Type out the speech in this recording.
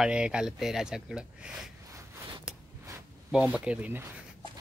പഴയ കാലത്തെ രാജാക്കൾ ബോംബൊക്കെ എറിയുന്നത്.